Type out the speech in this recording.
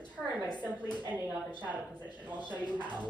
Turn by simply ending up in shadow position. I'll show you how.